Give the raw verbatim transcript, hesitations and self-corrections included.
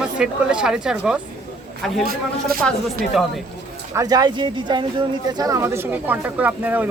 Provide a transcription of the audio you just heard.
Set করলে সাড়ে চার গজ, আর হেলদি মানুষ হলে পাঁচ গজ নিতে হবে। আর যাই যে ডিজাইনের জন্য নিতে চান, আমাদের সঙ্গে কন্ট্যাক্ট করে আপনারা ওই।